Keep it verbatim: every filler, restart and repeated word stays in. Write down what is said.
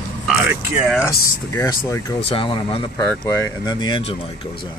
Out of gas. The gas light goes on when I'm on the parkway, and then the engine light goes on.